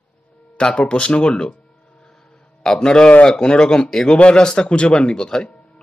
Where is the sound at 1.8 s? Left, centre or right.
Centre.